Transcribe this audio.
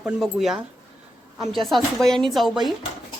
आपण बघूया आमच्या सासूबाई आणि जाऊबाई.